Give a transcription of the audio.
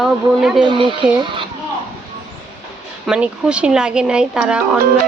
বোনেদের মুখে মানে খুশি লাগে নাই, তারা অন্য।